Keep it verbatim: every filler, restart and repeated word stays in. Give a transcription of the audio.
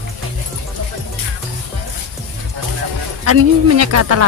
อันนี้บรรยากาศตลาด